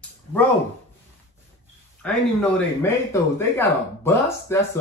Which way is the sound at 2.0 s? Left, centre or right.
Centre.